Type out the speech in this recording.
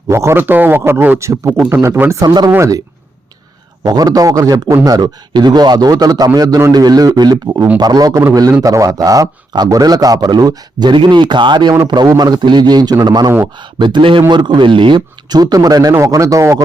ఒకరితో ఒకరు చెప్పుకుంటున్నటువంటి సందర్భం అది. ఒకరితో ఒకరు చెప్పుకుంటున్నారు, ఇదిగో ఆ దూతలు తమ యొద్ద నుండి వెళ్ళి పరలోకమునకు వెళ్ళిన తర్వాత ఆ గొర్రెల కాపరులు జరిగిన ఈ కార్యమును ప్రభు మనకు తెలియజేయించున్నాడు. మనము బెత్లెహేము వరకు వెళ్ళి చూద్దాము రండి అని ఒకరితో ఒకరు.